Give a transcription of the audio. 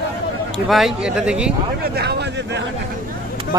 কি ভাই, এটা দেখি।